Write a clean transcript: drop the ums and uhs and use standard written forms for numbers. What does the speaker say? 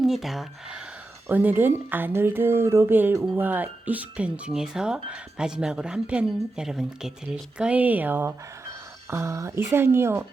입니다. 오늘은 아놀드 로벨 우화 20편 중에서 마지막으로 한 편 여러분께 드릴 거예요. 이상이.